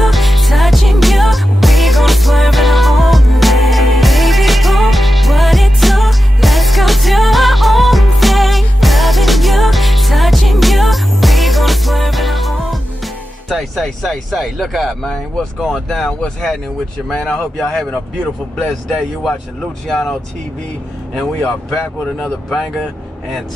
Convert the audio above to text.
Touching you, we gon' swerve in our own lane. Baby boo, what it do? Let's go do our own thing. Loving you, touching you, we gon' swerve in our own lane. Say, look out, man. What's going down? What's happening with you, man? I hope y'all having a beautiful, blessed day. You're watching Luciano TV, and we are back with another banger. And